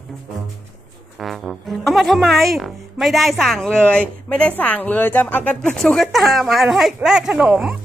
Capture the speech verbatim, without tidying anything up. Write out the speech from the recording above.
เอามาทำไม ไม่ได้สั่งเลย ไม่ได้สั่งเลยจะเอากระตุ๊กตามาให้แลกขนม